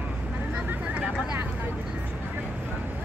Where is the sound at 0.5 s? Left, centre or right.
Centre.